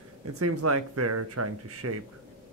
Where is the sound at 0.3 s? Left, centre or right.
Right.